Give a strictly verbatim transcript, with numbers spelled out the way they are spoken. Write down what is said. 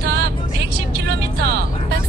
앞 백십 킬로미터.